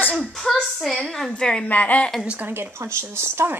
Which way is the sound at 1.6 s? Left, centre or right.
Left.